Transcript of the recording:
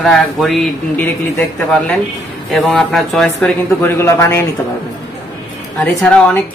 ঘড়ি ডিরেক্টলি দেখতে পারলেন এবং আপনার চয়েস করে কিন্তু ঘড়িগুলো বানিয়ে নিতে পারবেন। আর এছাড়া অনেক।